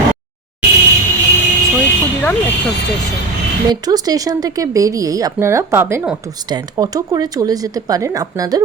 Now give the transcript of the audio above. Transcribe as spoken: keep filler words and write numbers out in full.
Shahid Khudiram metro station. Metro station থেকে বেরিয়েই আপনারা পাবেন auto stand. Auto করে চলে যেতে পারেন আপনাদের।